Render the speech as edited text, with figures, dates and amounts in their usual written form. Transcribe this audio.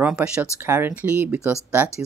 Romper shorts currently because that is